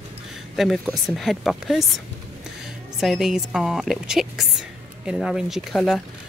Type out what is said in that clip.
Then we've got some head boppers. So these are little chicks in an orangey colour.